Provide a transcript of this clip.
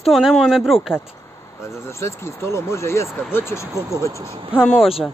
To, nemoj me brukat. Pa za švedskim stolom može jest kad hoćeš i koliko hoćeš. Pa može.